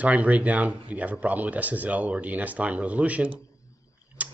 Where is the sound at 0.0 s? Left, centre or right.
Centre.